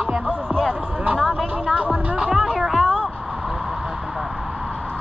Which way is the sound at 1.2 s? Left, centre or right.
Centre.